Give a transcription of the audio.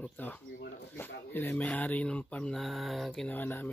Ito. Sila yung may-ari ng farm na ginawa namin.